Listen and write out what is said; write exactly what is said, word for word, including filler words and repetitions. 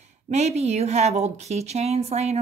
Maybe you have old keychains laying